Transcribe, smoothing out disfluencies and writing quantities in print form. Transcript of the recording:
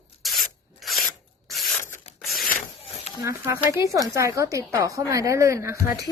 นะคะใครที่สนใจก็ติดต่อเข้ามาได้เลยนะคะที่